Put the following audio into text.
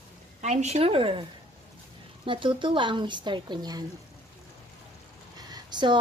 I'm sure matutuwa ang mister ko niyan. So,